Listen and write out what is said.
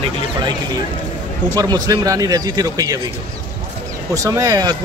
के लिए, पढ़ाई के लिए। ऊपर मुस्लिम रानी रहती थी रुकैया बेगम। उस समय।